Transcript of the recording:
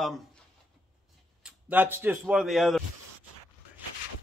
That's just one of the other.